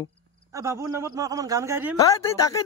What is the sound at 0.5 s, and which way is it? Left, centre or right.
Speech, centre.